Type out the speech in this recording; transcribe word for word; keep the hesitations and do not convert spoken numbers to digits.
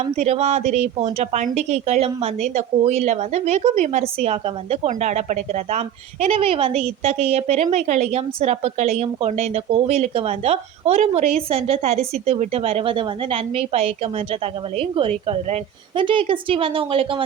திருவாதிரை போன்ற பண்டிகைகளும் வந்து இந்த கோயிலில் வந்து வெகு விமரிசையாக வந்து கொண்டாடப்படுகிறதாம். எனவே வந்து இத்தகைய பெருமைகளையும் சிறப்புகளையும் கொண்ட இந்த கோவிலுக்கு வந்து ஒரு முறை சென்று தரிசித்து விட்டு வருவது வந்து நன்மை பயக்கும் என்ற தகவலையும் கூறிக்கொள்கிறேன். இன்றைய கிறிஸ்டி வந்து உங்களுக்கு.